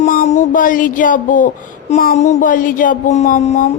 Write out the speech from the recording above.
মামু বাড়ি যাব, মামু বাড়ি যাব মাম্মাম।